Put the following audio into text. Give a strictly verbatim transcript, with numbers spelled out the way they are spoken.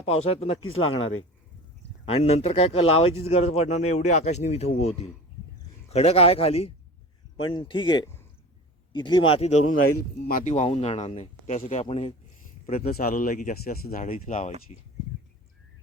पावसाळ्यात तर नक्कीच लागणार आहे आणि नंतर काय क- लावायचीच गरज पडणार नाही, एवढी आकाशनीम इथं उगवतील. खडक आहे खाली, पण ठीक आहे, इथली माती धरून राहील, माती वाहून जाणार नाही. त्यासाठी आपण हे प्रयत्न चालवला आहे की जास्तीत जास्त झाडं इथं लावायची.